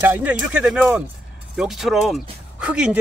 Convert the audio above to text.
자, 이제 이렇게 되면 여기처럼 흙이 이제